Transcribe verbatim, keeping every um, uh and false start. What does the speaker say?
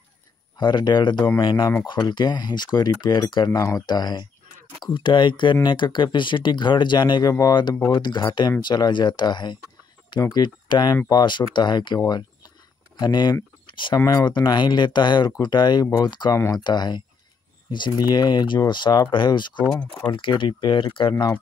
हर डेढ़ दो महीना में खोल के इसको रिपेयर करना होता है। कुटाई करने का कैपेसिटी घट जाने के बाद बहुत घाटे में चला जाता है, क्योंकि टाइम पास होता है केवल, यानी समय उतना ही लेता है और कुटाई बहुत कम होता है। इसलिए ये जो शाफ्ट है उसको खोल के रिपेयर करना।